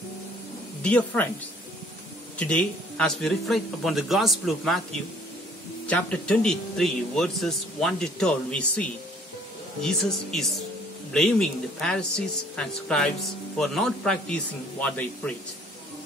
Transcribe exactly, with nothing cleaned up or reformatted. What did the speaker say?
Dear friends, today as we reflect upon the Gospel of Matthew, chapter twenty-three, verses one to twelve, we see Jesus is blaming the Pharisees and scribes for not practicing what they preach.